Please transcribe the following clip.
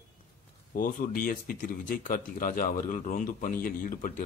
Hosur DSP திரு விஜய் கார்த்திக் ராஜா அவர்கள் ரோந்து பணியில் ஈடுபட்டிருந்த.